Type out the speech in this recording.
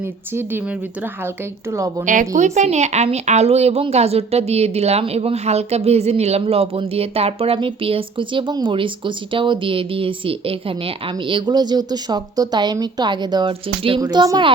নিচ্ছি। ডিমের ভিতরে হালকা একটু লবণ। একই প্যানে আমি আলু এবং গাজরটা দিয়ে দিলাম এবং হালকা ভেজে নিলাম লবণ দিয়ে। তারপর আমি পেঁয়াজ কুচি এবং মরিচ কুচিটাও দিয়ে দিয়েছি। এখানে আমি এগুলো যেহেতু শক্ত তাই আমি একটু আগে দেওয়ার চেষ্টা ডিম তো আমার।